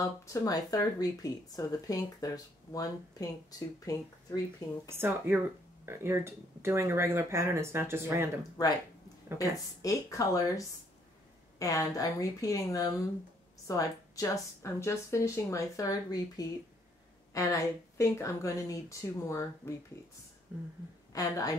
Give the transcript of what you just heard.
Up to my third repeat. So the pink, there's one pink, two pink, three pink. So you're doing a regular pattern. It's not just random. Right. Okay. It's 8 colors, and I'm repeating them. So I'm just finishing my third repeat, and I think I'm going to need 2 more repeats. Mm-hmm. And I